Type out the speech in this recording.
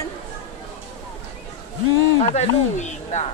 他在露营啦。